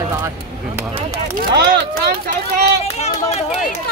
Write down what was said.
好，撐手歌。